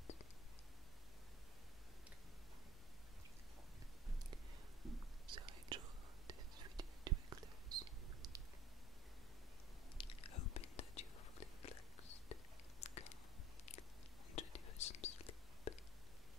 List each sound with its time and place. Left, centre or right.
5.2 s whispering: right
9.9 s whispering: left
12.8 s a sound: left
14.3 s whispering: left